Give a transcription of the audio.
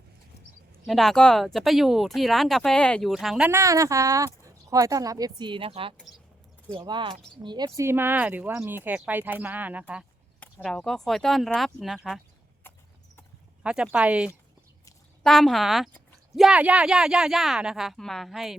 แม่ดาก็จะไปอยู่ที่ร้านกาแฟอยู่ทางด้านหน้านะคะ คอยต้อนรับ FC นะคะ เผื่อว่ามี FC มาหรือว่ามีแขกไปไทยมานะคะ เราก็คอยต้อนรับนะคะ เขาจะไป ตามหาย่าย่าย่าย่าย่านะคะ มาให้